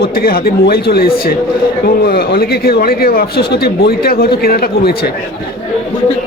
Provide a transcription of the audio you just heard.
প্রত্যেকের হাতে মোবাইল চলে এসছে এবং অনেকে আফসোস করছে বইটা হয়তো কেনাটা কমেছে। বইটা।